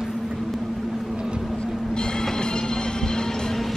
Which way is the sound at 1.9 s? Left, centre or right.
Left.